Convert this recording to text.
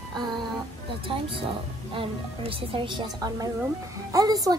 The time so, and her sister is just on my room, and this one.